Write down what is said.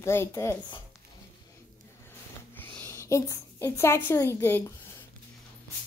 Like this. It's actually good.